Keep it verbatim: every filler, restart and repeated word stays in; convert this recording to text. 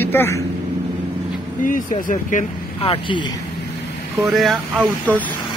Y se acerquen aquí, Corea Autos.